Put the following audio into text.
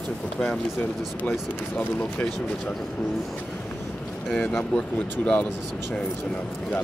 For families that are displaced at this other location, which I can prove. And I'm working with $2 and some change, and I've got.